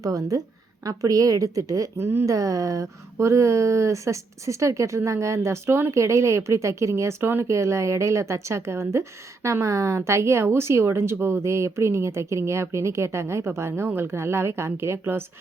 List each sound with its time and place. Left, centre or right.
0.0 s a woman's voice: right
2.0 s a woman's voice: right
2.2 s speech: right
7.4 s a woman's voice: right